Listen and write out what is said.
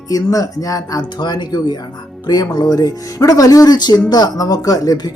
ഇന്ന് ഞാൻ അധ്വാനിക്കുകയാണ്. പ്രിയമുള്ളവരെ, ഇവിടെ വലിയൊരു ചിന്ത നമുക്ക് ലഭിക്കും.